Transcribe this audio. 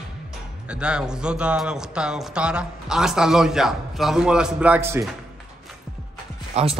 Εντάξει, 88. Ας τα λόγια, θα τα δούμε όλα στην πράξη. Ας τα.